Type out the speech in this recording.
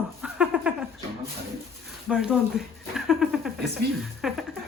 정확하네. 말도 안 돼. It's me.